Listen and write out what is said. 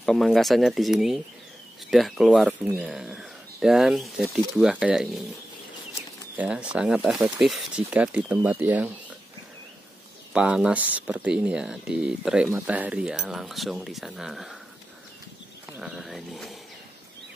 Pemangkasannya di sini sudah keluar bunga dan jadi buah kayak ini. Ya, sangat efektif jika di tempat yang panas seperti ini ya, di terik matahari ya, langsung di sana. Nah, ini.